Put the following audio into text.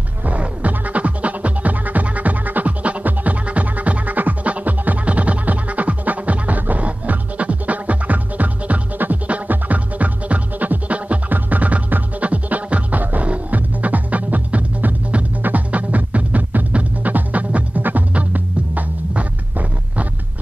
(no speech)